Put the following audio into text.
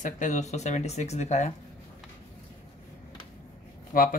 सकते हैं दोस्तों 76 दिखाया, वापस।